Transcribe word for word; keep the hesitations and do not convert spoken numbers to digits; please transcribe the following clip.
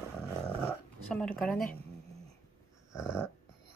収まるからね。